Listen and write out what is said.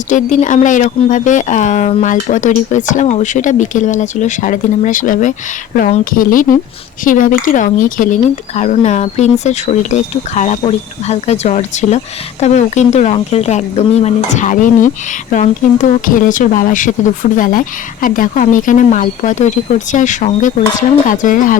ডের দিন আমরা এরকমভাবে মালপোয়া তৈরি করেছিলাম। অবশ্যই এটা বিকেলবেলা ছিল, সারাদিন আমরা সেভাবে রং খেলিনি, সেভাবে কি রঙই খেলিনি, কারণ প্রিন্সের শরীরটা একটু খারাপ, ওর একটু হালকা জ্বর ছিল। তবে ও কিন্তু রং খেলতে একদমই মানে ছাড়েনি, রং কিন্তু ও খেলেছে ওর বাবার সাথে দুপুরবেলায়। আর দেখো আমি এখানে মালপোয়া তৈরি করছি, আর সঙ্গে করেছিলাম গাজরের হালুয়া।